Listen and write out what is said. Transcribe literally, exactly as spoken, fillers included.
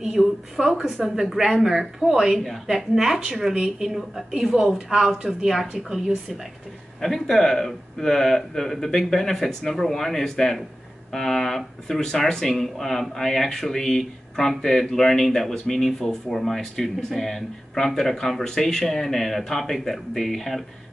You focused on the grammar point Yeah. that naturally in, evolved out of the article you selected. I think the, the, the, the big benefits, number one, is that uh, through SARSing, um, I actually prompted learning that was meaningful for my students Mm-hmm. and prompted a conversation and a topic that they had.